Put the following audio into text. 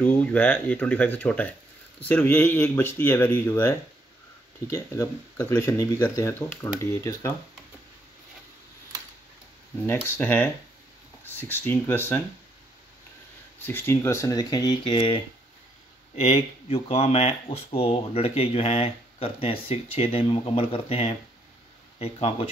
2 जो है ये 25 से छोटा है, तो सिर्फ यही एक बचती है वैल्यू जो है, ठीक है। अगर कैलकुलेशन नहीं भी करते हैं तो 28 इसका। नेक्स्ट है 16 क्वेश्चन। 16 क्वेश्चन देखें जी कि एक जो काम है उसको लड़के जो हैं करते हैं 6 दिन में मुकम्मल करते हैं एक काम को।